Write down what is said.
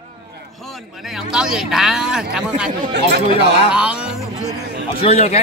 Hơn bữa nay ông tới gì đã cảm ơn anh. Học xưa giờ hả? Học xưa giờ thế.